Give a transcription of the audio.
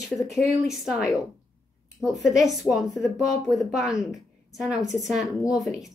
For the curly style. But for this one, for the bob with a bang, 10 out of 10. I'm loving it.